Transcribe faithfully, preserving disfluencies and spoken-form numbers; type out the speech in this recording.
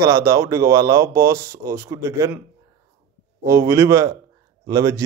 Kale haddaa u dhigo, waa laba boos oo isku dhegan oo weliba laba.